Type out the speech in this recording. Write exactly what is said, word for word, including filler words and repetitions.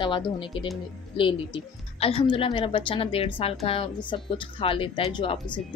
तवा धोने के लिए ले ली थी। अल्हम्दुलिल्लाह मेरा बच्चा ना डेढ़ साल का है और वो सब कुछ खा लेता है जो आप उसे।